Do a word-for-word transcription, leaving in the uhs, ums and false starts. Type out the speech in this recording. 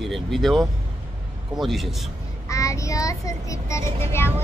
El video, ¿cómo dices? Adiós, suscriptores de mi abuela.